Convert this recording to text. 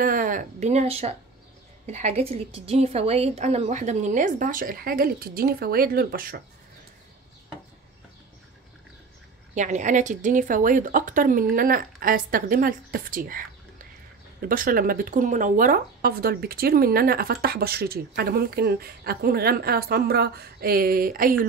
بنعشق الحاجات اللي بتديني فوائد. أنا واحدة من الناس بعشق الحاجة اللي بتديني فوائد للبشره، يعني أنا تديني فوائد أكتر من ان أنا استخدمها للتفتيح. البشرة لما بتكون منورة أفضل بكتير من ان أنا افتح بشرتي. أنا ممكن أكون غامقه سمراء، اي.